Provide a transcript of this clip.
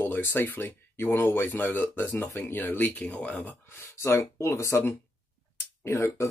Those safely, you want to always know that there's nothing, you know, leaking or whatever. So all of a sudden, you know,